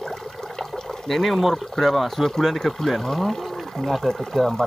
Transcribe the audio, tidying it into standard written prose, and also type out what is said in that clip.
Nah, ini umur berapa, Mas? 2 bulan, 3 bulan? Ini ada 3-4.